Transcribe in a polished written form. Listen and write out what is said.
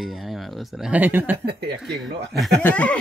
A mí me gusta. ¿Y a quién no?